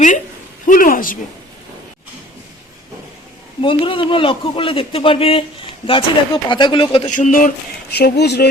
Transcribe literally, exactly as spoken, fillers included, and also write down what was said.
ফুলও আসবে। বন্ধুরা, তোমরা লক্ষ্য করলে দেখতে পারবে গাছে দেখো পাতাগুলো কত সুন্দর সবুজ রয়েছে।